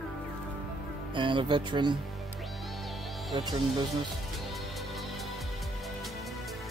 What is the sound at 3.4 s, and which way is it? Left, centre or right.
Speech, centre.